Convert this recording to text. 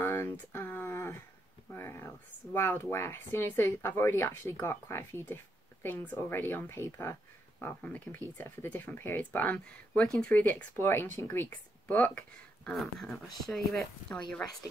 And where else? Wild West. You know, so I've already actually got quite a few different things already on paper, well, on the computer for the different periods, but I'm working through the Explore Ancient Greeks book. I'll show you it while you're resting.